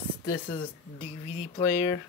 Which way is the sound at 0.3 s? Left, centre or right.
Centre.